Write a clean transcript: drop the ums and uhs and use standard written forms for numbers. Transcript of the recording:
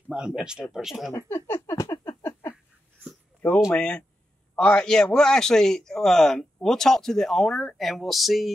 Might have messed up our stomach. Cool, man. All right, yeah, we'll actually we'll talk to the owner and we'll see.